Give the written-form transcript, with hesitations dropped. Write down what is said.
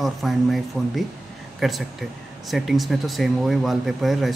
और find my phone भी कर सकते हैं। सेटिंग्स में तो सेम वो है, वॉलपेपर।